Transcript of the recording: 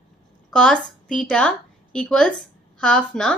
Cos theta equals ஹாஃப்னா.